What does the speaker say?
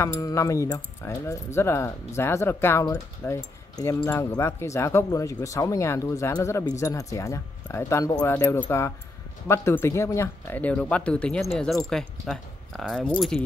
150.000 đâu. Đấy, nó rất là giá rất là cao luôn đấy. Đây thì em đang gửi bác cái giá gốc luôn, nó chỉ có 60.000 thôi, giá nó rất là bình dân hạt rẻ nhá. Đấy, toàn bộ là đều được bắt từ tính hết nhá. Đấy, đều được bắt từ tính hết nên là rất ok. Đây, đấy, mũi thì.